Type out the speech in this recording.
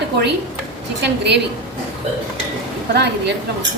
கோழி chicken gravy இப்போ தான் இது எடுத்துகிட்டு.